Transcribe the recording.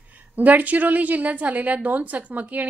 गडचिरोली जिल्ह्यात झालेल्या दोन चकमकी आणि.